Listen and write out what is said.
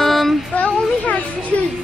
But it only has two.